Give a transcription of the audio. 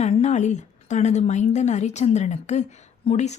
அந்நாளில் தனது மைந்தன் அரிச்சந்திரனுக்கு.